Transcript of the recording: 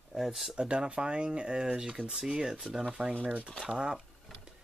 It's identifying, as you can see, it's identifying there at the top.